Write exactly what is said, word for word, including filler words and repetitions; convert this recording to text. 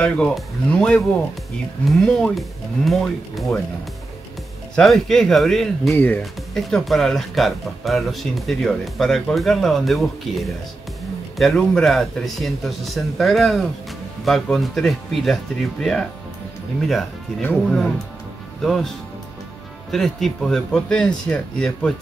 Algo nuevo y muy, muy bueno. ¿Sabes qué es, Gabriel? Ni idea. Esto es para las carpas, para los interiores, para colgarla donde vos quieras. Te alumbra a trescientos sesenta grados, va con tres pilas triple A. Y mirá, tiene uno, dos, tres tipos de potencia y después